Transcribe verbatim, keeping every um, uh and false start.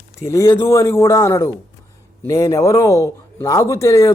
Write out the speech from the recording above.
తెలియదు అని కూడా అనడు. నేనెవరో నాకు తెలియదు.